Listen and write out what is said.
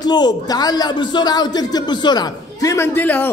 مطلوب تعلق بسرعة وتكتب بسرعة. في منديل اهو.